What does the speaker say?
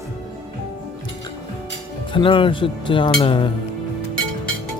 캐널시티 안에.